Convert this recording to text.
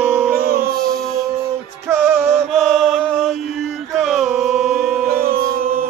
Come on, you go!